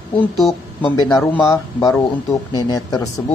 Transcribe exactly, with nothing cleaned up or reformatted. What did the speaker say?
untuk membina rumah baru untuk nenek tersebut.